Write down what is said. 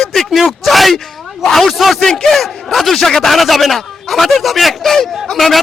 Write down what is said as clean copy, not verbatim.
ভিত্তিক নিয়োগ চাই, আউটসোর্সিং কে রাজস্ব খাতে আনা যাবে না। আমাদের দাবি একটাই, আমরা।